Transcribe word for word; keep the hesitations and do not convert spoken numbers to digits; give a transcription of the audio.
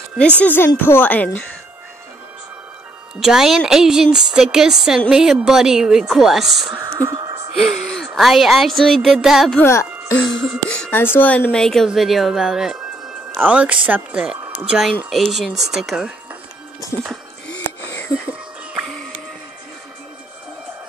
This is important. Giant Asian Sticker sent me a buddy request. I actually did that, but I just wanted to make a video about it. I'll accept it. Giant Asian Sticker.